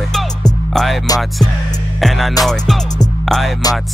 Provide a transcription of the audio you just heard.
I mad, and I know it. I mad.